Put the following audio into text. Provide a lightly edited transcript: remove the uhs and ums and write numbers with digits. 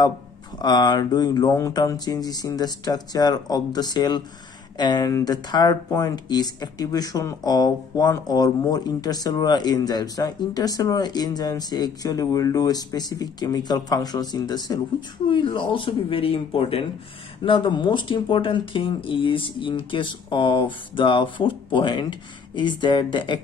up doing long-term changes in the structure of the cell. And the third point is activation of one or more intercellular enzymes. Now intercellular enzymes actually will do specific chemical functions in the cell, which will also be very important. Now the most important thing is in case of the fourth point is that the